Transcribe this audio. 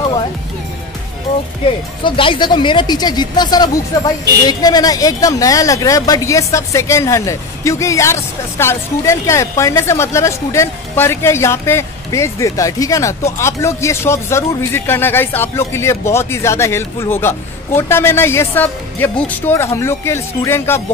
हुआ है। Okay so guys देखो मेरे पीछे जितना सारा बुक्स है भाई, देखने में ना एकदम नया लग रहा है, बट ये सब सेकेंड हैंड है। क्योंकि यार स्टूडेंट क्या है, पढ़ने से मतलब है, स्टूडेंट पढ़ के यहाँ पे बेच देता है, ठीक है ना। तो आप लोग ये शॉप जरूर विजिट करना गाइस, आप लोग के लिए बहुत ही ज्यादा हेल्पफुल होगा। कोटा में ना ये सब, ये बुक स्टोर हम लोग के स्टूडेंट का।